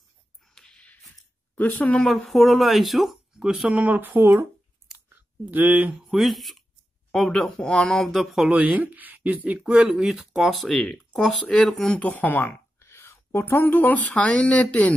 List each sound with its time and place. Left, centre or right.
0.6 s a sound: centre
1.5 s speech: left
2.0 s speech: centre; by 5.9 s right
6.0 s speech: centre
8.5 s speech: right; by 12.0 s centre
12.0 s speech: left
14.0 s speech: centre